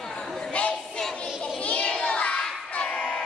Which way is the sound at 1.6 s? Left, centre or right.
Left.